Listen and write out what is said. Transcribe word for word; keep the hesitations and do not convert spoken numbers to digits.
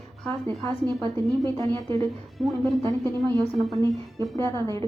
ஹாசினி ஹாசினியை பார்த்து நீ போய் தனியாக தேடு, மூணு பேரும் தனித்தனியாக யோசனை பண்ணி எப்படியாவது அதை எடு.